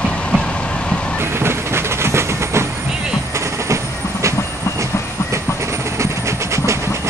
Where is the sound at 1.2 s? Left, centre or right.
Right.